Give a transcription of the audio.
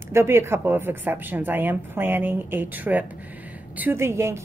There'll be a couple of exceptions. I am planning a trip to the Yankee